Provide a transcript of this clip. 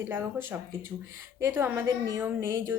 লাগাবো সব কিছু। যেহেতু আমাদের নিয়ম নেই।